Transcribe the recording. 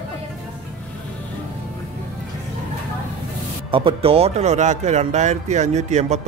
അപ്പോൾ ടോട്ടൽ ഒരാൾക്ക് 2589.